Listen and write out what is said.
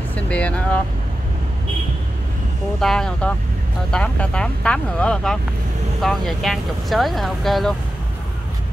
Xin bìa nè con. Kubota nha bà con. 8K8, 8 ngựa bà con. Con về trang trục xới là ok luôn.